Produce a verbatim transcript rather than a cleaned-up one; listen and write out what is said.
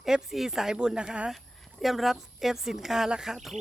FC สายบุญนะคะ เตรียมรับ F สินค้าราคาถูก